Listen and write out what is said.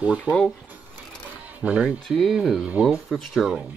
412. Number 19 is Will Fitzgerald.